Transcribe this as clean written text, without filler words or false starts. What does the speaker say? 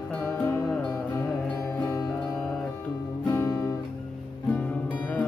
है ना तू।